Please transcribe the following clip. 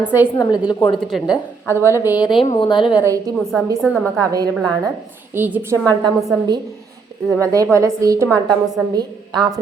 Size നമ്മളിതിൽ കൊടുത്തിട്ടുണ്ട്. അതുപോലെ വേറെയും 3-4 വെറൈറ്റി മുസംബീസും നമുക്ക് അവൈലബിൾ ആണ്. ഈജിപ്ഷ്യൻ മാൾട്ട മുസമ്പി, അതേപോലെ സ്വീറ്റ് മാൾട്ട മുസമ്പി,